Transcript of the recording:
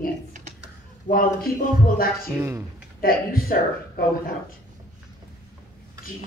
While the people who elect you, that you serve, go without.